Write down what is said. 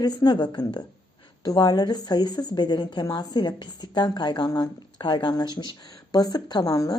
Çevresine bakındı. Duvarları sayısız bedenin temasıyla pislikten kayganlaşmış, basık tavanlı.